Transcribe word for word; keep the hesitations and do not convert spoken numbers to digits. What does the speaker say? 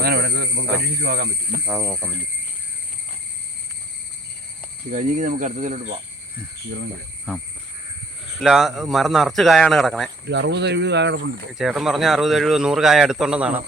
അങ്ങനെ വേണമെങ്കിൽ നമുക്ക് പരീക്ഷിച്ച് നോക്കാൻ പറ്റും. അത് നോക്കാൻ പറ്റും. ഇത് കഴിഞ്ഞെങ്കിൽ നമുക്ക് അടുത്തതിലോട്ട് പോകാം. തീർന്നെങ്കിൽ. അല്ല, മരം നിറച്ച് കായാണ് കിടക്കണേ. ഒരു അറുപത് എഴുപത് കായ കിടപ്പുണ്ട് ഇപ്പോൾ. ചേട്ടൻ പറഞ്ഞ അറുപത് എഴുപത് നൂറ് കായ അടുത്തുണ്ടെന്നാണ്.